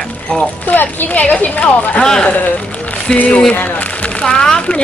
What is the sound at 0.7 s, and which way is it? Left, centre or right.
Speech, left.